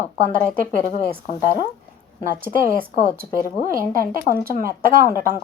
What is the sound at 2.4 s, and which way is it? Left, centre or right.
Speech, right.